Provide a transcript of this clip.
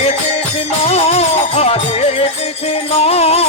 Krishna Hare Krishna.